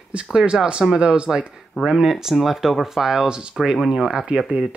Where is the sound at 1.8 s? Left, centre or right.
Centre.